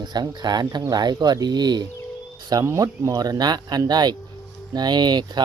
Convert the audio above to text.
สังขารทั้งหลายก็ดี สมมุติมรณะอันได้ ในค